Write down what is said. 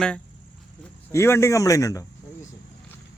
ഈ വണ്ടി കംപ്ലൈന്റ് ഉണ്ടോ?